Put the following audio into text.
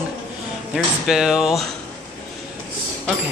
There's Bill. Okay.